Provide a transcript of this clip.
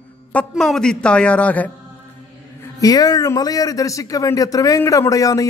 பத்மாவதி தாயாராக, 7 மலையேறி தரிசிக்க வேண்டிய திருவேங்கடமுடையானை